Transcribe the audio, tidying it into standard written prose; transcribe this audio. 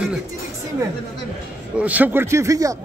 سكرتي فيا.